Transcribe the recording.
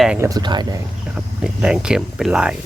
ดงเล่มสุดท้ายแดงนะครับนี่แดงเข้มเป็นลาย